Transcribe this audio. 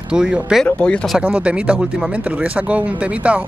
Estudio. Pero Pollo está sacando temitas últimamente. El otro día sacó un temita